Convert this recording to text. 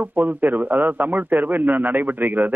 பொதுத் தேர்வு, அதாவது தமிழ் தேர்வு இன்று நடைபெற்றிருக்கிறது.